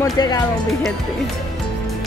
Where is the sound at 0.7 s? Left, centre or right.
Centre.